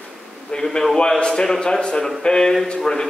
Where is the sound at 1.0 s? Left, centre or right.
Centre.